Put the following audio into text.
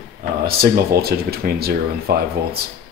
a signal voltage between 0 and 5 volts.